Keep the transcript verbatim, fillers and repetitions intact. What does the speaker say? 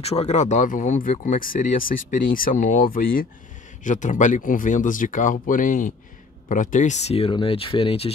Ao agradável. Vamos ver como é que seria essa experiência nova aí. Já trabalhei com vendas de carro, porém para terceiro, né? É diferente.